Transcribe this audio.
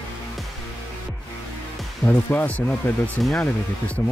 Vado qua, se no perdo il segnale perché questo